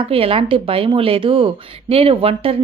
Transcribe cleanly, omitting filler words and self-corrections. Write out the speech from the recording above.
నాకు ఎలాంటి భయము లేదు, నేను ఒంటరిని.